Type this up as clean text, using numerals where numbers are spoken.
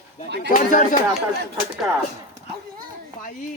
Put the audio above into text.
Shot, shot, shot. असा फटका.